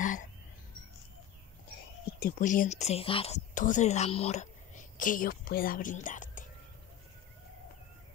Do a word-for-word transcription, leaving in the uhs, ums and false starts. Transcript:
Y te voy a entregar todo el amor que yo pueda brindarte.